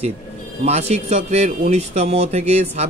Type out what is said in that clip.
মাসিক চক্রের 19তম থেকে